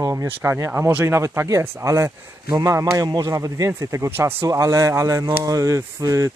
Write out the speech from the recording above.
Mieszkanie, a może i nawet tak jest, ale no mają może nawet więcej tego czasu, ale no w